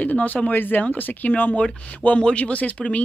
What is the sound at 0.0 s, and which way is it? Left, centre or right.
Speech, left.